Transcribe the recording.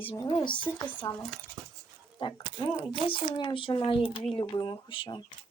Ну, все те саме. Так, ну, есть у меня еще мои две любимых еще.